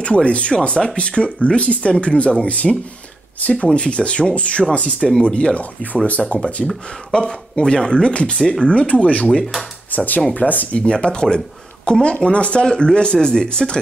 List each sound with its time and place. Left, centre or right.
0.0 s speech: left
8.4 s speech: centre
8.6 s speech: left
9.3 s speech: centre
9.8 s speech: left
10.8 s speech: left